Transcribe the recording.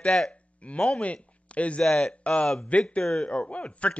That moment is that Victor, or well, freaking